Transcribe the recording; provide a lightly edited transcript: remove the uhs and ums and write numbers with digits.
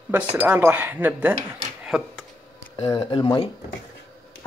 بس الآن راح نبدأ نحط المي.